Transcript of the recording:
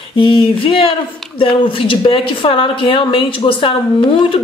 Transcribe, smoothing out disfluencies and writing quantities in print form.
E vieram, deram um feedback e falaram que realmente gostaram muito.